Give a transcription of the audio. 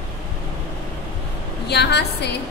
यहाँ से।